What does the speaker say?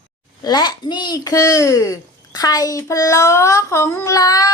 และนี่คือ ไข่พะโล้ของเรา